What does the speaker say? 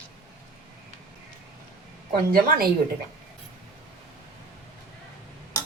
கொஞ்சமாக நெய் விட்டுக்கலாம்.